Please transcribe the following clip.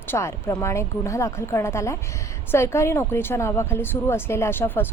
4 प्रमाणे गुन्हा दाखल करण्यात आला आहे. सरकारी नोकरीच्या नावाखाली सुरू असलेल्या अशा.